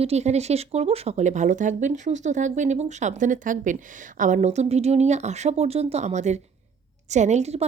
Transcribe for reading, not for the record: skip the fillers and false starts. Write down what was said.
ভিডিওটি এখানে শেষ করব। সকলে ভালো থাকবেন, সুস্থ থাকবেন এবং সাবধানে থাকবেন। আবার নতুন ভিডিও নিয়ে আসা পর্যন্ত আমাদের চ্যানেলটির।